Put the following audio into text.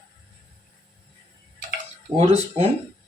ஒரு ஸ்பூன்.